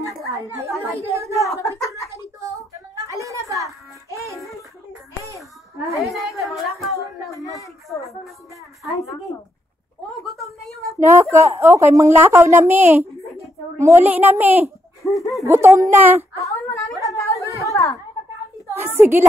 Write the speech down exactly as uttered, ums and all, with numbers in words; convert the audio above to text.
Ay, dito. Picture na dito. Alina ba? Eh. Eh. Ay, na kay manglakaw na magpicture. Ay, sige. Oh, gutom na yung No, ka, okay, manglakaw na mi. Muli na mi. Gutom na. Kaon mo namin pagkaon dito ba? Sige.